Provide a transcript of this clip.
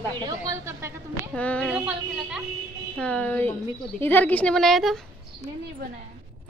Video call करता का तुम्ही? हाँ. व्हिडिओ कॉल केला का? हाँ, इधर किसने बनाया था? मैं नहीं बनाया.